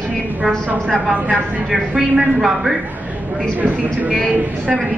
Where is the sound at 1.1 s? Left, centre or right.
Right.